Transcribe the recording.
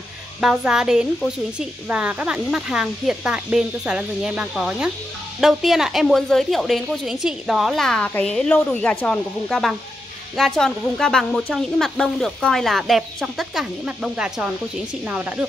Báo giá đến cô chú anh chị và các bạn những mặt hàng hiện tại bên cơ sở Lan Rừng nhà em đang có nhé. Đầu tiên là em muốn giới thiệu đến cô chú anh chị đó là cái lô đùi gà tròn của vùng Cao Bằng. Gà tròn của vùng Cao Bằng, một trong những mặt bông được coi là đẹp trong tất cả những mặt bông gà tròn cô chú anh chị nào đã được.